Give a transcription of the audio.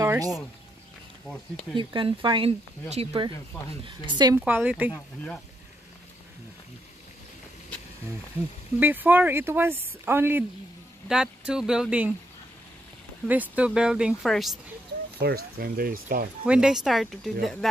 Stores. Mall or city. You can find cheaper, You can find same quality. Yeah. Before it was only that two building. These two building first. First when they start. When they started.